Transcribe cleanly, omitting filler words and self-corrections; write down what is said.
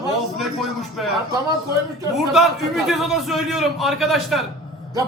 Of ne koymuş be. Ya tamam koymuş. Buradan Ümit Özat'a söylüyorum arkadaşlar.